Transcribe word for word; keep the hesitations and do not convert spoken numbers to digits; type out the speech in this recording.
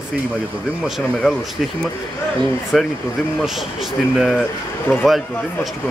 Αφήγημα για το Δήμο μας, ένα μεγάλο στοίχημα που φέρνει το Δήμο μας στην, προβάλλει το Δήμο μας και τον